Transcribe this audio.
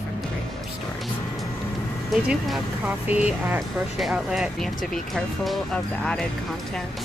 From the regular stores. They do have coffee at Grocery Outlet. You have to be careful of the added contents.